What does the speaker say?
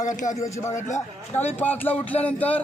भागातल्या, आदिवासी भागातल्या. सकाळी 5ला उठल्यानंतर.